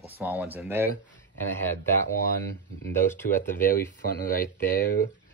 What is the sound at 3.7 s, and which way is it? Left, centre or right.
Speech, left.